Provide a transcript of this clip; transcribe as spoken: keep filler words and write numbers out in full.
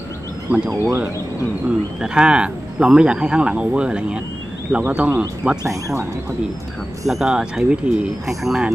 มันจะ over อืม อืมแต่ถ้าเราไม่อยากให้ข้างหลัง over อะไรเงี้ย เราก็ต้องวัดแสงข้างหลังให้พอดี ครับ แล้วก็ใช้วิธีให้ข้างหน้า